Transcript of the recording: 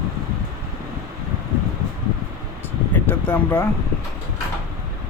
এটাতে আমরা।